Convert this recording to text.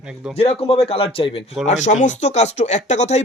যেরকম ভাবে কালার চাইবেন। আর সমস্ত একটা কথাই।